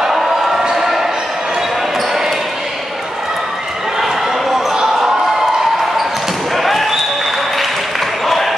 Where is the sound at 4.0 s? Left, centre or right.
Centre.